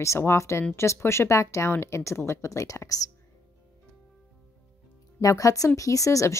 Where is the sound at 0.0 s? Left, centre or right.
Left.